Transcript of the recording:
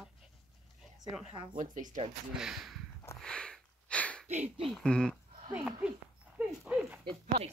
So I don't have. Once they start zooming. Baby, baby, baby. It probably.